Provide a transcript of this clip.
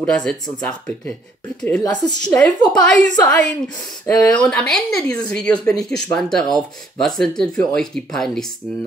Da sitzt und sagt, bitte, bitte, lass es schnell vorbei sein. Und am Ende dieses Videos bin ich gespannt darauf, was sind denn für euch die peinlichsten